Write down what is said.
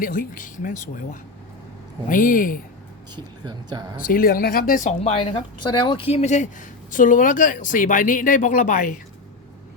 เนี่ยเฮ้ยแม่งสวยว่ะ นี่ ขีดเหลืองจ๋า สีเหลืองนะครับได้2ใบนะครับ แสดงว่าคีไม่ใช่สรุปแล้วก็4ใบนี้ได้บล็อกละใบ